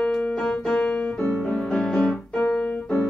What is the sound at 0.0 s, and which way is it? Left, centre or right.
Piano, centre.